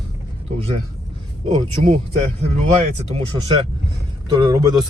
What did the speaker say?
То вже, ну, чому це відбувається? Тому що ще то робилося.